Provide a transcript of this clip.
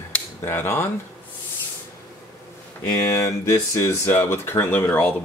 That on. And this is with the current limiter all the